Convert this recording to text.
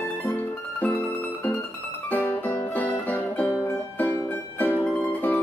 (no speech)